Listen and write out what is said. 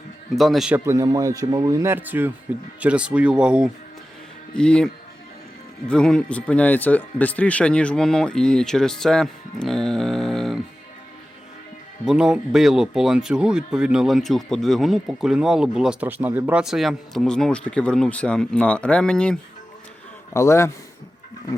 Дане зчеплення має чималу інерцію через свою вагу. І двигун зупиняється швидше, ніж воно, і через це воно било по ланцюгу, відповідно, ланцюг по двигуну, по колінвалу, була страшна вібрація, тому знову ж таки вернувся на ремені. Але